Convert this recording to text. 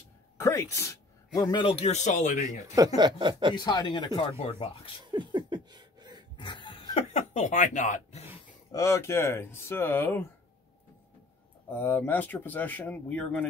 Crates! We're Metal Gear Soliding it. He's hiding in a cardboard box. Why not? Okay, so Master Possession, we are going to